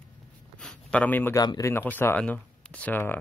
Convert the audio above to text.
Para may magamit rin ako sa ano, sa